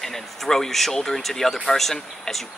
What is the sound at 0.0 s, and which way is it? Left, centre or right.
A man's voice, centre.